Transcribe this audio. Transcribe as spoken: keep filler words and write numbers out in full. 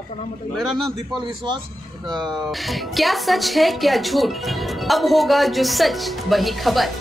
मेरा नाम दीपल विश्वास। क्या सच है क्या झूठ, अब होगा जो सच वही खबर।